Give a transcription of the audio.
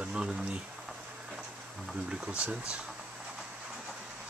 But not in the biblical sense.